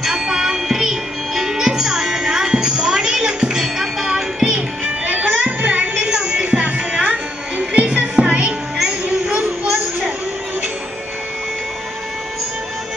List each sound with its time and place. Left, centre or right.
0.0 s music: centre
4.6 s music: right
5.9 s a sound: right